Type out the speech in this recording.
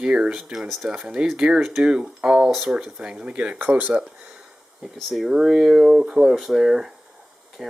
Gears doing stuff, and these gears do all sorts of things. Let me get a close-up. You can see real close there.